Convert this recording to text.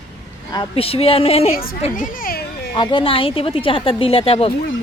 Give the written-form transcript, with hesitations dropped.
पिशवी आणू याने. अगं नाही, ते बघ तिच्या हातात दिल्या त्या बघ.